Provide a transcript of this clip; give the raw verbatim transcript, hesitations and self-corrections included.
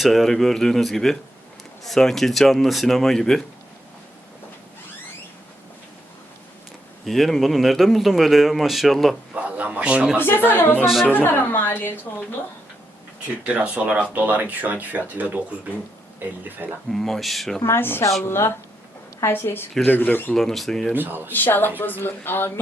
Ayarı gördüğünüz gibi sanki canlı sinema gibi. Yeğenim, bunu nereden buldun böyle ya, maşallah. Vallahi maşallah. Bir şey söyleyeyim, o zaman ne Maşallah. kadar maliyet oldu? Türk lirası olarak doların şu anki fiyatıyla dokuz bin elli falan. Maşallah. Maşallah. Her şey Güle güle kullanırsın yeğenim. Sağ olasın. İnşallah bozulur. Amin.